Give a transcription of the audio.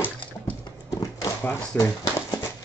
Box 3.